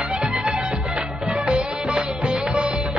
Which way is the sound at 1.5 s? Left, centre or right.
Right.